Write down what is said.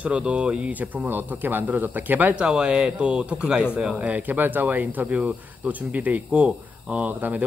로도 이 제품은 어떻게 만들어졌다, 개발자와의 또 토크가 있어요. 예, 개발자와의 인터뷰도 준비돼 있고, 그다음에.